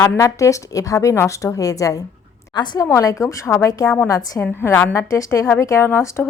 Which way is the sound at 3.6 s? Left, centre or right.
Left.